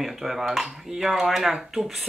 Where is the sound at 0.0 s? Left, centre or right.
Centre.